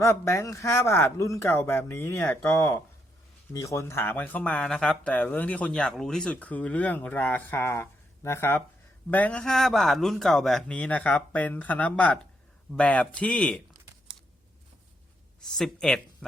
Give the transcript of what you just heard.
ำหรับแบงค์5บาทรุ่นเก่าแบบนี้เนี่ยก็ มีคนถามกันเข้ามานะครับ แต่เรื่องที่คนอยากรู้ที่สุดคือเรื่องราคานะครับ แบงค์5บาทรุ่นเก่าแบบนี้นะครับ เป็นธนบัตรแบบที่ 11